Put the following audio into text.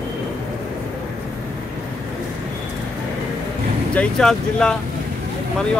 జగిత్యాల జిల్లా మరియు.